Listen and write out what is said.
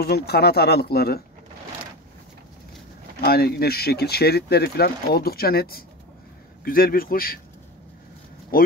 Kanat aralıkları. Aynı yine şu şekil. Şeritleri falan oldukça net. Güzel bir kuş.